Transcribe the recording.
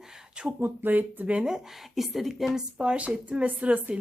Çok mutlu etti beni. İstediklerini sipariş ettim ve sırasıyla.